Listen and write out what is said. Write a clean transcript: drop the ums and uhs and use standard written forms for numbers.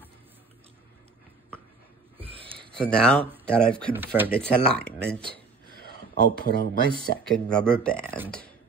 So now that I've confirmed its alignment, I'll put on my second rubber band.